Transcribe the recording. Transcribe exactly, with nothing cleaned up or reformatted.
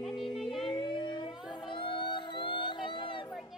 Kanina yan.